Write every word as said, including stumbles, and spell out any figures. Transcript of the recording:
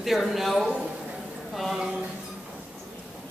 There are no um,